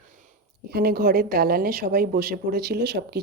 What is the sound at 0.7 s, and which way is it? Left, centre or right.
A woman's voice, right.